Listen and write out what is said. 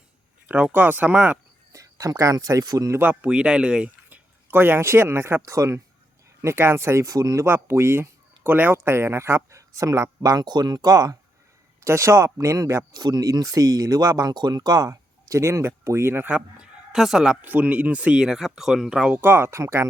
เราก็สามารถ ทำการใส่ฝุ่นหรือว่าปุ๋ยได้เลย ก็อย่างเช่นนะครับคนในการใส่ฝุ่นหรือว่าปุ๋ยก็แล้วแต่นะครับสำหรับบางคนก็ จะชอบเน้นแบบฝุ่นอินทรีย์ หรือว่าบางคนก็จะเน้นแบบปุ๋ยนะครับ ถ้าสลับฝุ่นอินทรีย์นะครับคนเราก็ทำการ